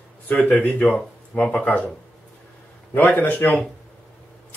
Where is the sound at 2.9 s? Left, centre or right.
Left.